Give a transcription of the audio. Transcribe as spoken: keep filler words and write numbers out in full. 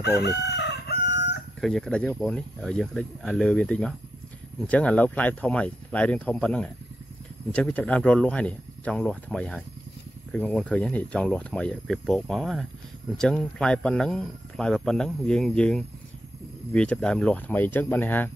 បងប្អូននេះឃើញយើងក្តិចទេបងប្អូននេះយើងក្តិចលើវាបន្តិចមកអញ្ចឹងឥឡូវផ្លែធំហើយផ្លែរាងធំប៉ុណ្ណឹងអញ្ចឹងវាចាប់ដើមរលាស់ហើយនេះចង់លាស់ថ្មីហើយឃើញបងប្អូនឃើញនេះចង់លាស់ថ្មីវាពោកមកណាអញ្ចឹងផ្លែប៉ុណ្ណឹងផ្លែប៉ុណ្ណឹងយើងយើងវាចាប់ដើមលាស់ថ្មីអញ្ចឹងបានន័យថា។